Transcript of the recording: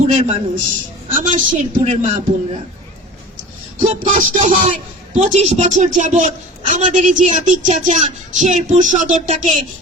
মানুষ, আমার শেরপুরের মা বোনরা, খুব কষ্ট হয়। 25 বছর যাবৎ আমাদের এই যে আতিক চাচা শেরপুর সদরটাকে